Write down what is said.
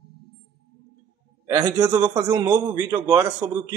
A gente resolveu fazer um novo vídeo agora sobre o que